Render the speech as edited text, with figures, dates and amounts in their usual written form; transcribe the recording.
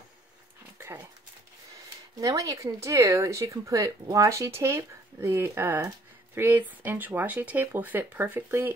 Okay. And then what you can do is you can put washi tape. The 3/8 inch washi tape will fit perfectly.